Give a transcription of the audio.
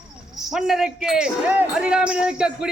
மன்னருக்கு அருகாமையில் இருக்கக்கூடிய.